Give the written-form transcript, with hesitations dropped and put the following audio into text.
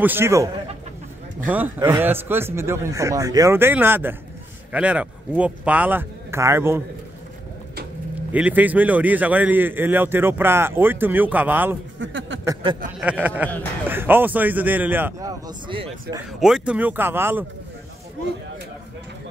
Combustível. É, as coisas que me deu pra gente tomar. Eu não dei nada. Galera, o Opala Carbon. Ele fez melhorias, agora ele alterou pra 8 mil cavalos. Olha o sorriso dele ali, ó. 8 mil cavalos.